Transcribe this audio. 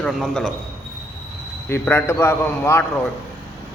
200. ఈ ఫ్రంట్ భాగం మోటారు.